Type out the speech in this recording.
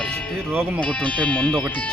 రోగం ఒకటి ఉంటే మందు ఒకటి.